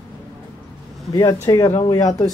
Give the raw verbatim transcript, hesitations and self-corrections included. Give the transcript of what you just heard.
भैया अच्छा ही कर रहा हूँ, या तो।